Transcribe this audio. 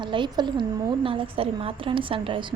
ಲೈಫಲ್ಲಿ ಒಂದು 3-4 ಸಾರಿ ಮಾತ್ರನೇ ಸನ್ರೈಸ್.